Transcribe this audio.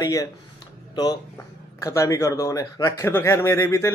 रही है तो ख़त्म ही कर दो उन्हें। रखे तो खैर मेरे भी थे।